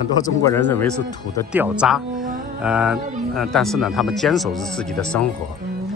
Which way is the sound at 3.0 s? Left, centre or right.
Right.